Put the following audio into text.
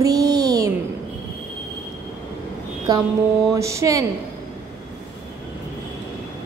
Cream. Commotion.